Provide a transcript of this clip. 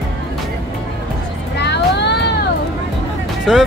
¡Bravo!